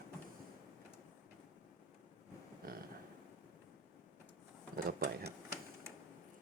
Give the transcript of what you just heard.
แล้วก็ปล่อยครับ